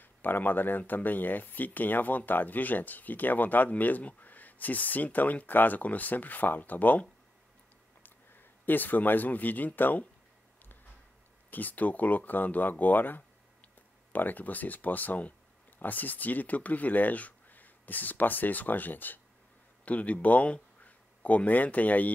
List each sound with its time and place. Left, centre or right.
0.0 s speech: left
11.5 s speech: left